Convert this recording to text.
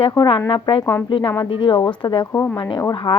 দেখো রান্না প্রায় কমপ্লিট। আমার দিদির অবস্থা দেখো, মানে ওর হাড়।